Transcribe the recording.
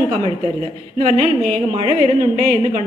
കമഴ്ത്തരുത് എന്ന് പറഞ്ഞാൽ മഴ വരുന്നുണ്ട് എന്ന്.